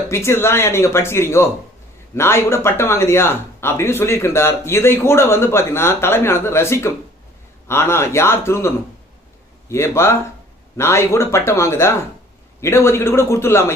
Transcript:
பிச்சை தான் நீங்க படிச்சுக்கிறீங்கோ, நாய் கூட பட்டம் வாங்குதியா அப்படின்னு சொல்லியிருக்கின்றார். இதை கூட வந்து பாத்தீங்கன்னா தலைமையானது ரசிக்கும். ஆனா யார் திருந்தணும்? ஏப்பா நாய் கூட பட்டம் வாங்குதா, இடஒதுக்கீடு கூட கொடுத்துடலாமா?